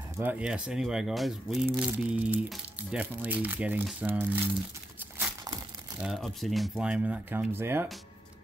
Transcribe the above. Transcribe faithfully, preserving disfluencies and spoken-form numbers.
But yes, anyway guys, we will be definitely getting some uh, Obsidian Flame when that comes out.